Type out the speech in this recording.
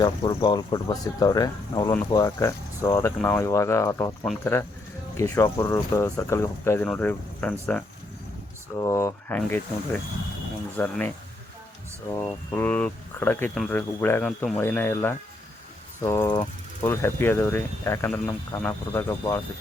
Bijapur Bagalkot bus ಇರ್ತಾವ್ರಿ ನವಲಗುಂದಕ್ಕೆ ಹೋಗಾಕ. So ಅದಕ್ಕೆ ನಾವು ಇವಾಗ ಆಟೋ ಹತ್ಕೊಂಡ್ಕರೆ ಕೇಶವಾಪುರ ಸರ್ಕಲ್ಗೆ ಹೋಗ್ತಾ ಇದೀವಿ ನೋಡ್ರಿ ಫ್ರೆಂಡ್ಸ್. ಸೊ ಹೆಂಗೈತೆ ನೋಡ್ರಿ ನಮ್ಮ journey. So full ಖಡಕ್ ಐತೆ ನೋಡ್ರಿ. ಹುಬ್ಳ್ಯಾಗಂತೂ ಮಳಿನೇ ಇಲ್ಲ. So full happy ಅದೇವ್ರಿ, ಯಾಕಂದ್ರೆ ನಮ್ಮ ಖಾನಾಪುರದಾಗ ಭಾಳ.